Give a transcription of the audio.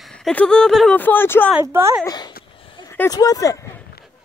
It's a little bit of a far drive, but it's worth it.